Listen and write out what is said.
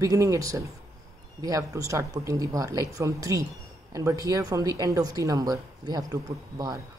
Beginning itself we have to start putting the bar, like from 3, and but here from the end of the number we have to put bar.